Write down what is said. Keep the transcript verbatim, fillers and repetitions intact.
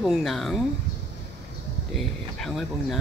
복랑, 네, 방울복랑.